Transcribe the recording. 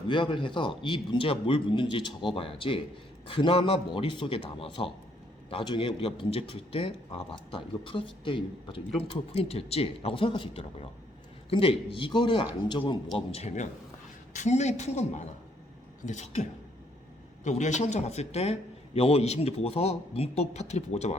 요약을 해서 이 문제가 뭘 묻는지 적어봐야지 그나마 머릿속에 남아서 나중에 우리가 문제 풀 때 "아, 맞다. 이거 풀었을 때 맞아, 이런 포인트였지" 라고 생각할 수 있더라고요. 근데 이거를 안 적으면 뭐가 문제냐면 분명히 푼 건 많아. 근데 섞여요. 그러니까 우리가 시험장 갔을 때 영어 20문제 보고서 문법 파트를 보고자.